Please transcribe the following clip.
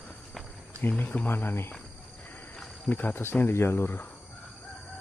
Ini kemana nih? Ini ke atasnya di jalur.